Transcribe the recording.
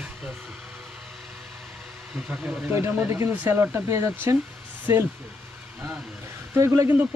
তো এটার মধ্যে কিন্তু স্যালোয়ারটা পেয়ে যাচ্ছেন সেলফ। তো এগুলো কিন্তু।